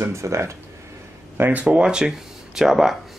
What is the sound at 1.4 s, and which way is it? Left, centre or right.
Speech, right.